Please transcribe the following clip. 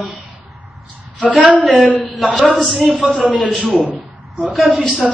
فكان لعشرات السنين فترة من الجمود، كان في.